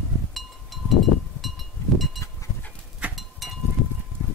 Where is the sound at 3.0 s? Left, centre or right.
Right.